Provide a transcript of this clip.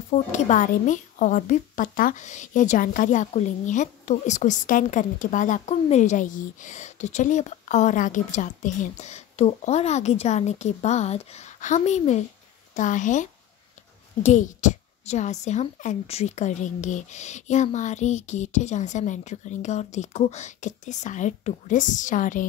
Fort के बारे में और भी पता या जानकारी आपको लेनी है तो इसको स्कैन करने के बाद आपको मिल जाएगी। तो चलिए अब और आगे जाते हैं। तो और आगे जाने के बाद हमें मिलता है गेट, जहाँ से हम एंट्री करेंगे। ये हमारी गेट है जहाँ से हम एंट्री करेंगे। और देखो कितने सारे टूरिस्ट जा रहे हैं।